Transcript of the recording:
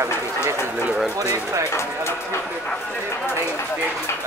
ले लो।